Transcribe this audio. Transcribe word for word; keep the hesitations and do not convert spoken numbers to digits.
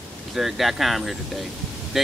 It's Eric dot com here today.